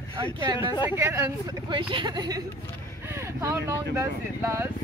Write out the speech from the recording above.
Okay, the second question is, how long does it last?